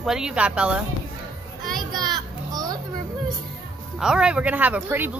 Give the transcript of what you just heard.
What do you got, Bella? I got all of the Ribblers. All right, we're going to have a pretty blue.